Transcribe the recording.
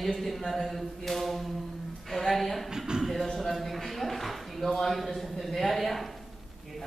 Ellos tienen una reducción horaria de 2 horas lectivas y luego hay tres jefes de área que